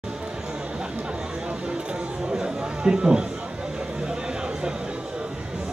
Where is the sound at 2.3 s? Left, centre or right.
Centre.